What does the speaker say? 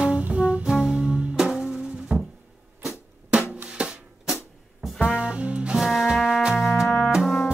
(no speech)